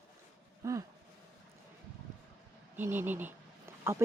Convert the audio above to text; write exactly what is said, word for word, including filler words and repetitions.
อืม นี่นี่นี่นี่เอาไป